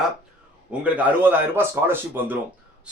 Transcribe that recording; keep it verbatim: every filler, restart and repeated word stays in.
உங்களுக்கு அறுபதாயிரம் ரூபாய் ஸ்காலர்ஷிப் வந்துடும்.